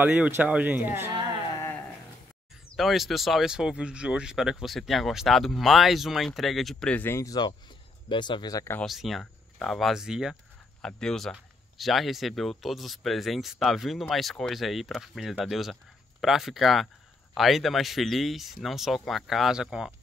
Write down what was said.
Valeu, tchau, gente. Tchau. Então é isso, pessoal. Esse foi o vídeo de hoje. Espero que você tenha gostado. Mais uma entrega de presentes, ó. Dessa vez a carrocinha tá vazia. A Deusa já recebeu todos os presentes. Tá vindo mais coisa aí pra família da Deusa, pra ficar ainda mais feliz, não só com a casa, com